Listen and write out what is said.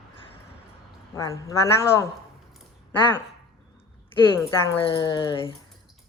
วันวันนั่งลง นั่ง เก่งจังเลย